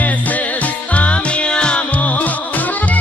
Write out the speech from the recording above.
Veces a mi amor.